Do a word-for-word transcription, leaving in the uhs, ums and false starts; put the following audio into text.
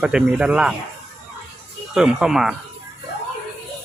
ก็จะมีด้านล่าง เพิ่มเข้ามา